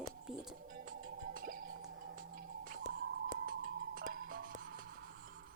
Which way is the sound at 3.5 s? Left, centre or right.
Right.